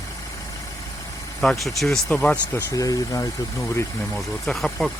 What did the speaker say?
Так що через то бачите, що я її навіть одну в рік не можу. Оце хапок.